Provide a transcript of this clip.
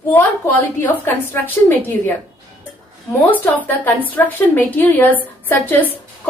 Poor quality of construction material. Most of the construction materials such as